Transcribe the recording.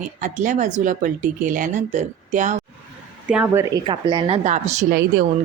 आतल्या बाजूला पलटी केल्यानंतर त्यावर एक आपल्याला दाब शिलाई देऊन.